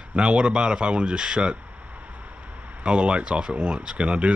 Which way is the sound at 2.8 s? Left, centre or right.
Right.